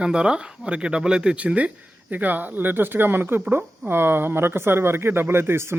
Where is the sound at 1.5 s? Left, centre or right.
Right.